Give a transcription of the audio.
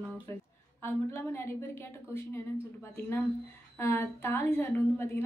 Friends. அது மட்டும் இல்லாமல் நிறைய பேர் கேட்ட கொஷின் என்னன்னு சொல்லிட்டு பார்த்தீங்கன்னா, தாலி சார் வந்து பார்த்தீங்கன்னா.